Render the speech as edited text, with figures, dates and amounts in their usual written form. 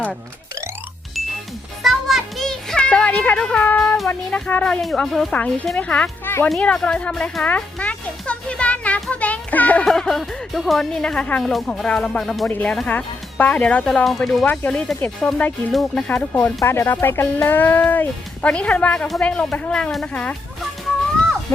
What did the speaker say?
สวัสดีค่ะ สวัสดีค่ะทุกคนวันนี้นะคะ เรายังอยู่อำเภอฝางอยู่ใช่ไหมคะ วันนี้เรากำลังทำอะไรคะ มาเก็บส้มที่บ้านนะพ่อแบงค์ค่ะ ทุกคนนี่นะคะ ทางลงของเราลำบากลำบนอีกแล้วนะคะป้าเดี๋ยวเราจะลองไปดูว่าเกลลี่จะเก็บส้มได้กี่ลูกนะคะ ทุกคนป้าเดี๋ยวเราไปกันเลย ตอนนี้ธันวากับพ่อแบงค์ลงไปข้างล่างแล้วนะคะ ทุกคนงู